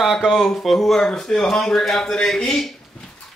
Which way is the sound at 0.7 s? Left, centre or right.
Centre.